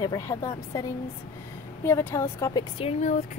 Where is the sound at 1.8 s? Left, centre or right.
Centre.